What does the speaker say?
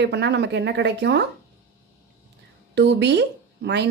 பண்ணால் நமக்கு என்ன கிடைக்கும்? 2b minus.